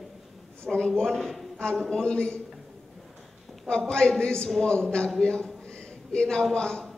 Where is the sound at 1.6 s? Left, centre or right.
Left.